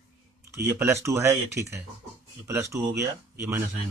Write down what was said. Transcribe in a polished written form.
तो ये +2 है, ये ठीक है, ये +2 हो गया, ये -9।